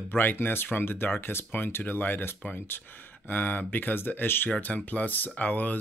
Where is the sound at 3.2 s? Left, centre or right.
Left.